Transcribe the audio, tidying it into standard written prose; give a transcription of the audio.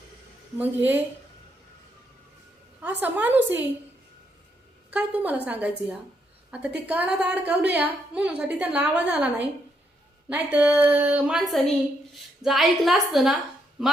मग हे असा माणूस आहे, काय तुम्हाला सांगायचं या. आता ते कानात अडकावलं या म्हणून साठी त्यांना आवाज आला नाही, नाहीतर माणसानी जर ऐकलं असतं ना.